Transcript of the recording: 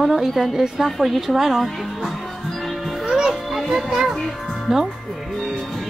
No, Ethan, it's not for you to ride on. Mommy, I put down. No?